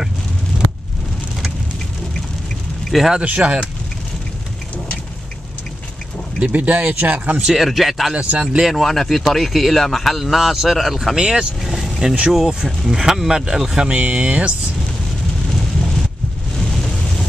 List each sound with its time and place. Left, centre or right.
2.9 s a man's voice: centre
3.3 s speech: right
6.4 s speech: right
7.5 s a man's voice: centre
8.1 s speech: right
8.7 s a man's voice: centre
11.1 s speech: centre
13.8 s speech: right
16.5 s vehicle: centre